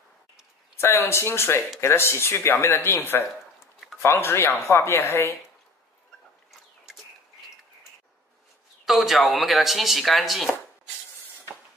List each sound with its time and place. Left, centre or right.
0.7 s speech: left
8.8 s speech: centre